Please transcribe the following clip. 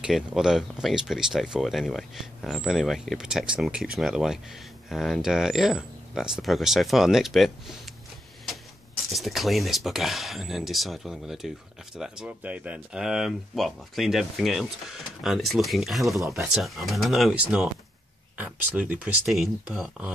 In, although I think it's pretty straightforward anyway. But anyway, it protects them, keeps them out of the way, and yeah, that's the progress so far. Next bit is to clean this bugger and then decide what I'm going to do after that. Update then. Well, I've cleaned everything out and it's looking a hell of a lot better. I mean, I know it's not absolutely pristine, but